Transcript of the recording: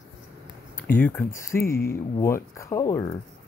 You can see what color